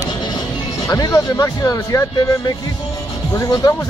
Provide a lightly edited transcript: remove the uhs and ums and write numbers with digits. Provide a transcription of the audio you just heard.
Amigos de Máxima Velocidad TVMX, nos encontramos